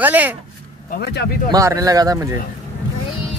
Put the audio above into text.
मारने लगा था मुझे।